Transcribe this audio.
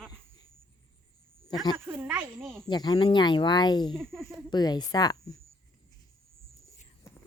อยากให้ ขึ้นได้นี่ อยากให้มันใหญ่ไว เปื่อยซะ